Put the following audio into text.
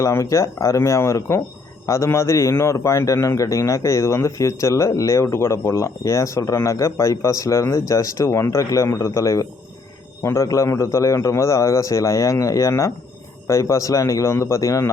அமைக்க அருமையாகவும் இருக்கும். அது மாதிரி இன்னொரு பாயிண்ட் என்னென்னு கேட்டிங்கனாக்கா, இது வந்து ஃப்யூச்சரில் லேஅவுட்டு கூட போடலாம். ஏன் சொல்கிறேன்னாக்கா, பைபாஸ்லேருந்து ஜஸ்ட்டு 1.5 கிலோமீட்டர் தொலைவு. 1.5 கிலோமீட்டர் தொலைவுன்ற போது அழகாக செய்யலாம். ஏன்னா பைபாஸ்லாம் இன்றைக்கி வந்து பார்த்திங்கன்னா.